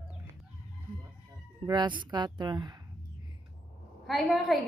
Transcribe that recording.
Grass cutter. Hi mga kaibigan.